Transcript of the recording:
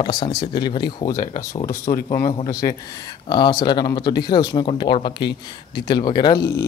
आसानी से डिलीवरी हो जाएगा। सो दोस्तों, रिक्वायरमेंट होने से सेलर का नंबर तो दिख रहा है, उसमें कॉन्टेक्ट और बाकी डिटेल वगैरह।